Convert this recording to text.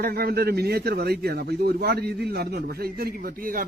ഒരു മിനിയേച്ചർ വെറൈറ്റിയാണ്. അപ്പോൾ ഇത് ഒരുപാട് രീതിയിൽ നടുന്നുണ്ട്. പക്ഷേ ഇതെനിക്ക് വെർട്ടിക്കൽ.